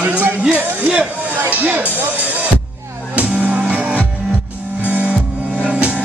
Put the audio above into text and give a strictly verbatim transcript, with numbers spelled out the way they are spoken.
Yeah, yeah, yeah.